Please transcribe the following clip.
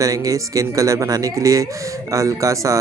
करेंगे skin colour बनाने के लिए हल्का सा।